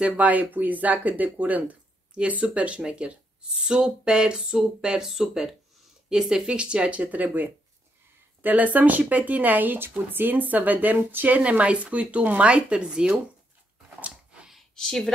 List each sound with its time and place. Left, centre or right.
0.2 s speech: right
7.0 s speech: right
11.2 s speech: right
13.8 s a sound: right
14.8 s speech: centre